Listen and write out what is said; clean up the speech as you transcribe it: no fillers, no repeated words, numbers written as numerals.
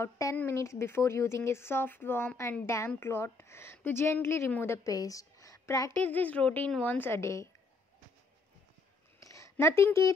10 minutes before using a soft, warm and damp cloth to gently remove the paste. Practice this routine once a day. Nothing keeps